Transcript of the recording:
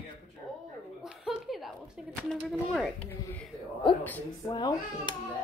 Oh, okay, that looks like it's never gonna work. Oops. Well.